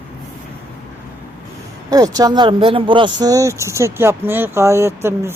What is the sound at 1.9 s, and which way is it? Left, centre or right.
Speech, centre.